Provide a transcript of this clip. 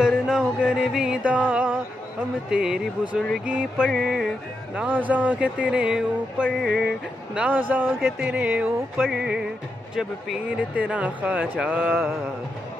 करना हो गर्वीदा हम तेरी बुजुर्गी पर, नाज़ा के तेरे ऊपर, नाज़ा के तेरे ऊपर, जब पीर तेरा ख्वाजा।